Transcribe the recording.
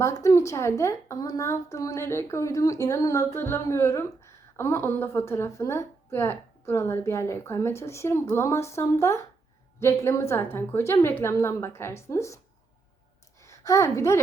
Baktım içeride ama ne yaptığımı, nereye koyduğumu inanın hatırlamıyorum. Ama onun da fotoğrafını buralara bir yerlere koymaya çalışırım. Bulamazsam da reklamı zaten koyacağım. Reklamdan bakarsınız. Ha bir de